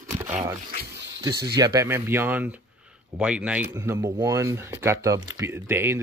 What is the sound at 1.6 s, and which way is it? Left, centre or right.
Speech, centre.